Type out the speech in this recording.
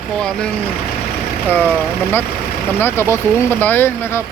เพราะว่าหนึ่ง น้ำหนักก็บ่สูงปานใดนะครับ